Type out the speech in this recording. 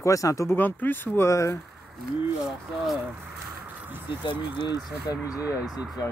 Quoi, c'est un toboggan de plus ou Oui, alors ça, ils sont amusés à essayer de faire.